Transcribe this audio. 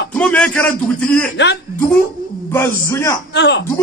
Tuma min e kɛra dugutigi ye, dugu bazonya, dugu.